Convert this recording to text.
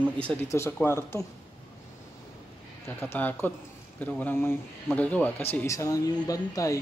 Mag-isa dito sa kwarto. Kakatakot. Pero walang magagawa kasi isa lang yung bantay.